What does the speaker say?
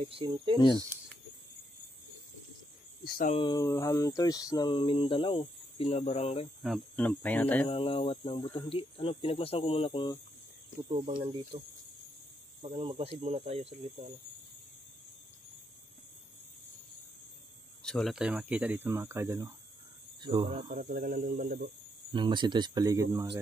Sentence. Isang hunters ng Mindanao, pinabarangay. Ano, pahinga tayo? Nangangawat ng buto. Hindi, ano, pinagmasdan ko muna kung totoo bang nandito. Magmasid muna tayo saglit na ano. So wala tayong makita dito mga kaidol, no? So, para talaga nandun banda bro. Nang masid tayo sa paligid mga.